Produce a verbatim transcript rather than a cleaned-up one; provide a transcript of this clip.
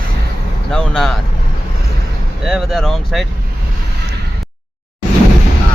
નવનાથ. એ બધા wrong side.